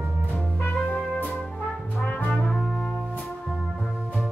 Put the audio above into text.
(no speech)